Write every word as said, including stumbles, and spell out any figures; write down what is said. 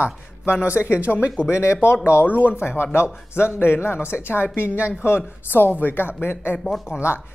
Và nó sẽ khiến cho mic của bên AirPods đó luôn phải hoạt động, dẫn đến là nó sẽ chai pin nhanh hơn so với cả bên AirPods còn lại.